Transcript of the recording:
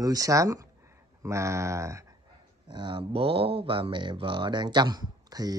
Nuôi xám mà bố và mẹ vợ đang chăm thì.